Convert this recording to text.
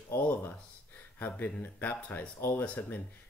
All of us have been baptized. All of us have been